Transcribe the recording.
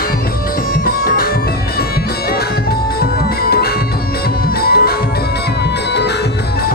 (no speech)